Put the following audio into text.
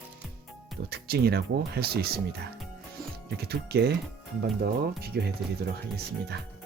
또 특징이라고 할 수 있습니다. 이렇게 두께 한 번 더 비교해 드리도록 하겠습니다.